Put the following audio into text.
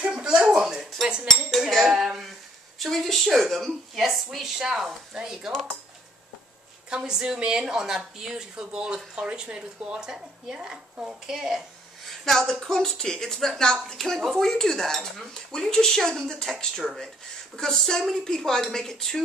Can blow on it. Wait a minute. There we go. Shall we just show them? Yes, we shall. There you go. Can we zoom in on that beautiful bowl of porridge made with water? Yeah, okay. Now the quantity, it's now, can I, before you do that, will you just show them the texture of it? Because so many people either make it too